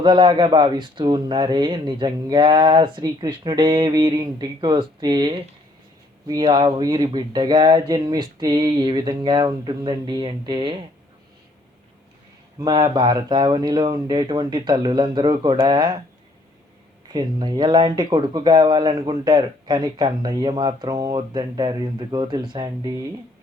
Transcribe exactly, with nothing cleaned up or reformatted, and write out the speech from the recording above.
యశోదలాగా భావిస్తూ ఉన్నారే. నిజంగా శ్రీకృష్ణుడే వీరి ఇంటికి వస్తే, వీ వీరి బిడ్డగా జన్మిస్తే ఏ విధంగా ఉంటుందండి అంటే, మా భారతావనిలో ఉండేటువంటి తల్లులందరూ కూడా కన్నయ్య లాంటి కొడుకు కావాలనుకుంటారు. కానీ కన్నయ్య మాత్రం వద్దంటారు. ఎందుకో తెలుసా అండి?